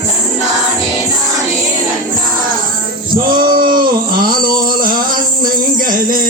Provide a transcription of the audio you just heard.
So ஆலோல அண்ணங்களே.